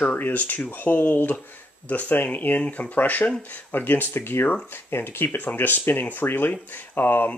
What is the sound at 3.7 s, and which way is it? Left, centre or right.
Speech, left.